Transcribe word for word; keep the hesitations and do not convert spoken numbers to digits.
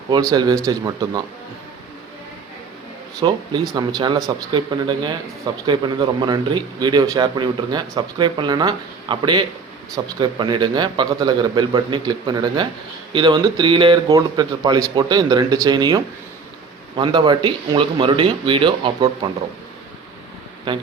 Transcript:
Wholesale wastage மட்டும்தான். So please நம்ம சேனலை சப்ஸ்கிரைப் பண்ணிவிடுங்க. சப்ஸ்கிரைப் பண்ணது ரொம்ப நன்றி. வீடியோ ஷேர் பண்ணி விட்ருங்க. சப்ஸ்கிரைப் பண்ணலைன்னா அப்படியே சப்ஸ்கிரைப் பண்ணிவிடுங்க. பக்கத்தில் இருக்கிற பெல் பட்டனையும் கிளிக் பண்ணிவிடுங்க. இதை வந்து three layer gold plated polish போட்டு இந்த ரெண்டு செயினையும் வந்த வாட்டி உங்களுக்கு மறுபடியும் வீடியோ அப்லோட் பண்ணுறோம். Thank.